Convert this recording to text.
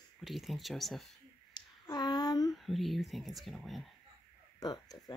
What do you think, Joseph? Who do you think is going to win? Both of them.